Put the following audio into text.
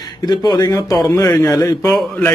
ഇതിപ്പോ അതിങ്ങനെ തുറന്നു കഴിഞ്ഞാൽ ഇപ്പോ.